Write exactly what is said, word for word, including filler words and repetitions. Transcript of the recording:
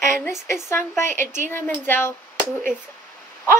And this is sung by Idina Menzel, who is